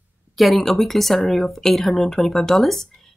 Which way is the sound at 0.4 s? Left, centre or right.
Centre.